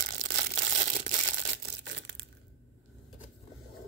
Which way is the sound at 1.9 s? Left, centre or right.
Right.